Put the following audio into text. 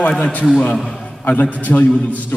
I'd like to tell you a little story.